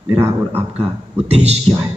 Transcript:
मेरा और आपका उद्देश्य क्या है?